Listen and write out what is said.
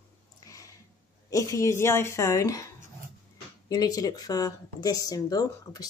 If you use the iPhone, you need to look for this symbol. Obviously.